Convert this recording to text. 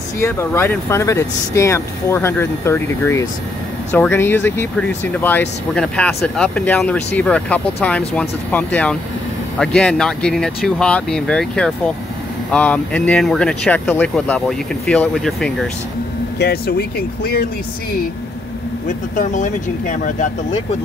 See it, but right in front of it, it's stamped 430 degrees. So we're gonna use a heat producing device. We're gonna pass it up and down the receiver a couple times once it's pumped down. Again, not getting it too hot, being very careful. And then we're gonna check the liquid level. You can feel it with your fingers. Okay, so we can clearly see with the thermal imaging camera that the liquid